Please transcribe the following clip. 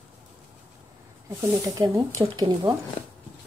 এখন এটাকে আমি চটকে নেব।